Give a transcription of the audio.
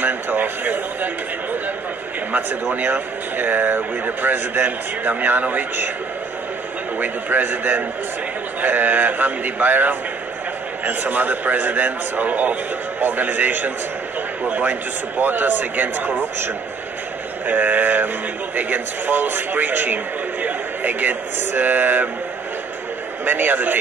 Of Macedonia, with the President Damjanovic, with the President Hamdi Bayram, and some other presidents of organizations who are going to support us against corruption, against false preaching, against many other things.